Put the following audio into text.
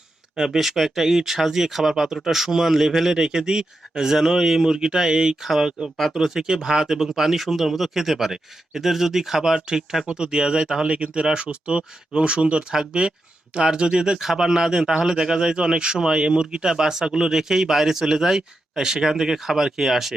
বেশ কয়েকটা ইট সাজিয়ে খাবার পাত্রটা সমান লেভেলে রেখে দিই, যেন এই মুরগিটা এই খাবার পাত্র থেকে ভাত এবং পানি সুন্দর মতো খেতে পারে। এদের যদি খাবার ঠিকঠাক মতো দেওয়া যায় তাহলে কিন্তু এরা সুস্থ এবং সুন্দর থাকবে। আর যদি এদের খাবার না দেন তাহলে দেখা যায় যে অনেক সময় এই মুরগিটা বাচ্চাগুলো রেখেই বাইরে চলে যায়, তাই সেখান থেকে খাবার খেয়ে আসে।